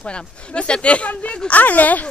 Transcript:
Nam. Niestety, ale.